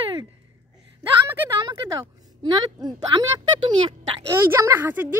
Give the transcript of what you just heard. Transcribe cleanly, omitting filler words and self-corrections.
দাও আমাকে, দাও আমাকে, দাও, নাহলে আমি একটা তুমি একটা। এই যে আমরা হাসির দিয়ে।